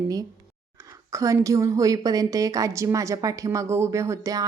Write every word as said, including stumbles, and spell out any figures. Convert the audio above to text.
खण घेऊन होईपर्यंत एक आजी माझ्या पाठीमागं उभ्या होत्या.